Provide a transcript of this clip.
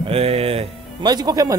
Mas de qualquer maneira.